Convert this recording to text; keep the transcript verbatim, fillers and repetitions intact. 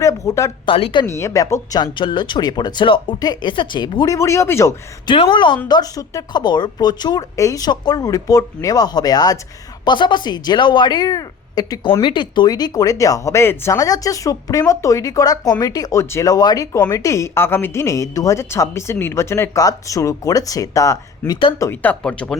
Voter তালিকা নিয়ে ব্যাপক চাঞ্চল্য ছড়িয়ে পড়েছিল। উঠে এসেছে ভুরি ভুরি অভিযোগ। তৃণমূল অন্দর সূত্রের খবর, প্রচুর এই সকল রিপোর্ট নেওয়া হবে আজ। পাশাপাশি জেলা ওয়ারির একটি কমিটি তৈরি করে দেওয়া হবে। জানা যাচ্ছে, সুপ্রিমো তৈরি করা কমিটি ও জেলাওয়ারি কমিটি আগামী দিনে দু হাজার ছাব্বিশের নির্বাচনের কাজ শুরু করেছে, তা নিতান্তই তাৎপর্যপূর্ণ।